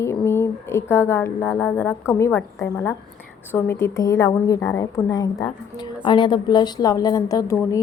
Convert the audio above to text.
मी एका गालाला जरा कमी वाटतं आहे मला, सो मी तिथेही लावून घेणार आहे पुन्हा एकदा. आणि आता ब्लश लावल्यानंतर दोन्ही.